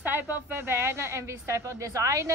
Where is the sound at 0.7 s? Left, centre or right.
Right.